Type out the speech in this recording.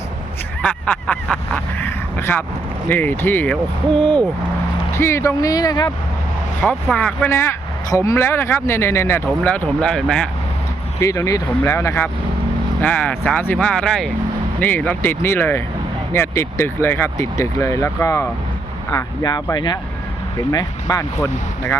นะครับ นี่ที่โอ้โห ที่ตรงนี้นะครับ ขอฝากไว้นะฮะถมแล้วนะครับเนี่ยถมแล้วถมแล้วเห็นไหมฮะ ที่ตรงนี้ถมแล้วนะครับ35 ไร่ นี่เราติดนี่เลย เนี่ยติดตึกเลยครับ ติดตึกเลยแล้วก็ อ่ะยาวไปนะ เห็นไหมบ้านคนนะครับ